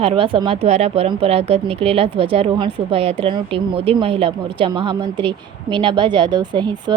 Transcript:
ખારવા સમાજ દ્વારા પરંપરાગત નીકળેલા ધ્વજારોહણ શોભાયાત્રાનું ટીમ મોદી મહિલા મોરચા મહામંત્રી મીનાબા જાદવ સહિત.